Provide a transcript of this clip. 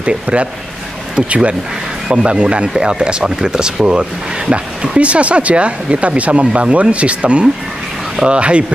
Titik berat tujuan pembangunan PLTS on grid tersebut. Nah, bisa saja kita bisa membangun sistem hybrid.